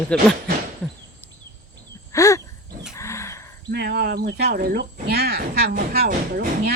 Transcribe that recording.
ขึ้นมา แม่ว่ามื้อเช้าได้ลุกหญ้าข้างมาเข้าก็ลุกหญ้า